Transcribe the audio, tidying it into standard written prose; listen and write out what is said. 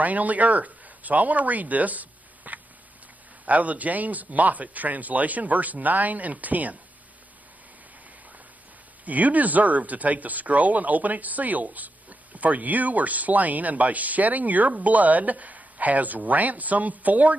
Reign on the earth. So I want to read this out of the James Moffatt translation, verse 9 and 10. You deserve to take the scroll and open its seals, for you were slain, and by shedding your blood has ransomed for